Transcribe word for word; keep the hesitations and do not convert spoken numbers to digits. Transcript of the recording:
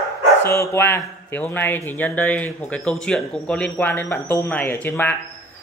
Sơ qua thì hôm nay thì nhân đây một cái câu chuyện cũng có liên quan đến bạn tôm này ở trên mạng.